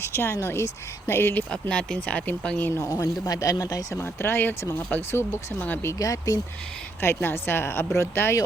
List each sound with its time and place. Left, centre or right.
0.0 s speech: left
1.7 s speech: centre
2.6 s speech: left
3.0 s speech: left
3.9 s speech: left
5.9 s speech: left
7.0 s speech: left